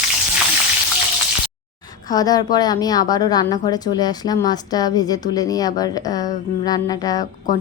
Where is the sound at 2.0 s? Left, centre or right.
Centre.